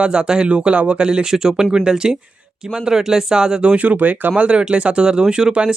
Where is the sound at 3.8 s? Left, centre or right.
Right.